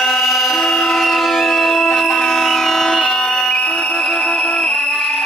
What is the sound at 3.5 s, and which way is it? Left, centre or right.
Music, left.